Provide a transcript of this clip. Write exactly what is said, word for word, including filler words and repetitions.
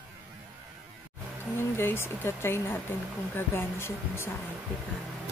Ayan guys, itatry natin kung gagana siya dun sa I P camera.